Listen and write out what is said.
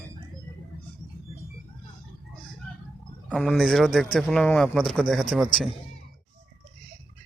আমরা নিজেরাও দেখতে পেলাম এবং আপনাদেরকে দেখাতে পাচ্ছি।